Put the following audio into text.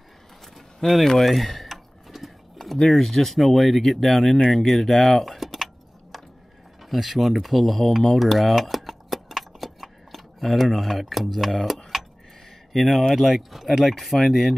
Anyway, there's just no way to get down in there and get it out unless you wanted to pull the whole motor out. I don't know how it comes out. You know, I'd like to find the engine.